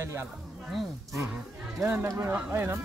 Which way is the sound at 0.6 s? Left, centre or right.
Centre.